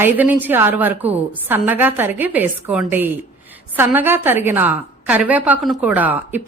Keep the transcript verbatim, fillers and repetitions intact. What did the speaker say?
ఐదు నుంచి ఆరు వరకు సన్నగా తరిగి వేసుకోండి. సన్నగా తరిగిన కరివేపాకును కూడా.